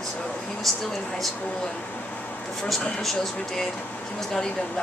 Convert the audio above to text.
So he was still in high school, and the first couple shows we did, he was not even